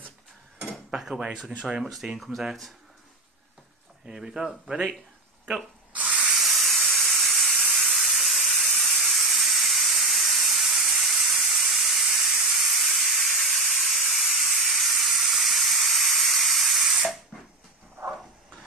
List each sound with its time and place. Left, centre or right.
0.9 s speech: centre
4.0 s speech: centre
6.3 s steam: centre